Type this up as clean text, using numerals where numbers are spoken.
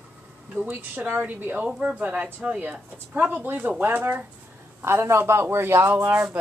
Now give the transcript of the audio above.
The week should already be over, but I tell you, it's probably the weather. I don't know about where y'all are, but